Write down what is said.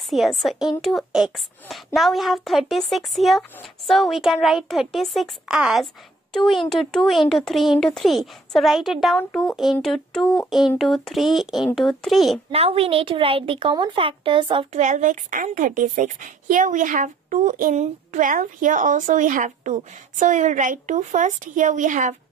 Here, so into x. Now we have 36 here, so we can write 36 as 2 into 2 into 3 into 3. So write it down, 2 into 2 into 3 into 3. Now we need to write the common factors of 12x and 36. Here we have 2 in 12, here also we have 2. So we will write 2 first. Here we have